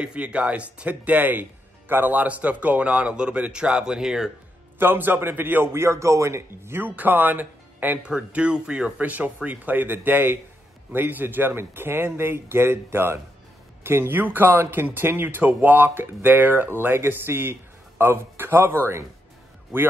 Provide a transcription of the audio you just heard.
For you guys today. Got a lot of stuff going on, a little bit of traveling here. Thumbs up in the video. We are going UConn and Purdue for your official free play of the day. Ladies and gentlemen, can they get it done? Can UConn continue to walk their legacy of covering? We